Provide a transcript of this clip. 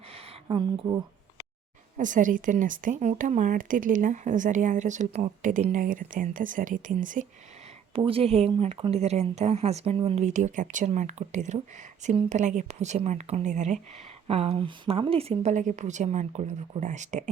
ಅವನಿಗೂ ಸರಿ ತಿನ್ನಿಸ್ದೆ. ಊಟ ಮಾಡ್ತಿರ್ಲಿಲ್ಲ ಸರಿ, ಆದರೆ ಸ್ವಲ್ಪ ಹೊಟ್ಟೆ ದಿಂಡಾಗಿರುತ್ತೆ ಅಂತ ಸರಿ ತಿನ್ನಿಸಿ. ಪೂಜೆ ಹೇಗೆ ಮಾಡ್ಕೊಂಡಿದ್ದಾರೆ ಅಂತ ಹಸ್ಬೆಂಡ್ ಒಂದು ವೀಡಿಯೋ ಕ್ಯಾಪ್ಚರ್ ಮಾಡಿಕೊಟ್ಟಿದ್ರು. ಸಿಂಪಲಾಗಿ ಪೂಜೆ ಮಾಡ್ಕೊಂಡಿದ್ದಾರೆ. ಮಾಮೂಲಿ ಸಿಂಪಲಾಗಿ ಪೂಜೆ ಮಾಡ್ಕೊಳ್ಳೋದು ಕೂಡ ಅಷ್ಟೇ.